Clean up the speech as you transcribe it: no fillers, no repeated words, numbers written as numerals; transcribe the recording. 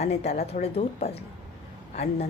आणि त्याला थोडे दूध पाजले आणि.